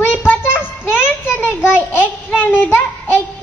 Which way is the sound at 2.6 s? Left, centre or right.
Left.